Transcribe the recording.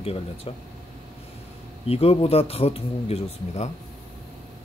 게 걸렸죠. 이거보다 더 둥근 게 좋습니다.